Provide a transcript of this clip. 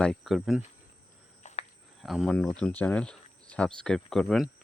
Like করবেন, আমার নতুন চ্যানেল সাবস্ক্রাইব করবেন।